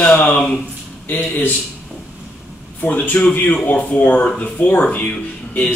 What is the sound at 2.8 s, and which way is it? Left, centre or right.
Speech, left.